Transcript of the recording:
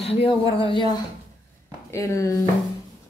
Voy a guardar ya el